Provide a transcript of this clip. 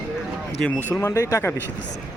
যে মুসলমানরাই টাকা বেশি দিচ্ছে।